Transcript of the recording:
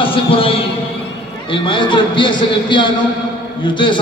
Pase por ahí. El maestro empieza en el piano y ustedes.